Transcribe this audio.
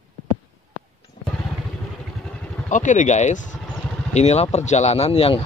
Oke deh guys, inilah perjalanan yang